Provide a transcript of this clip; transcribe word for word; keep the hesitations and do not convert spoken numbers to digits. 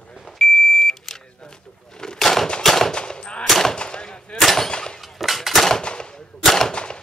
Nine. Thirty-two.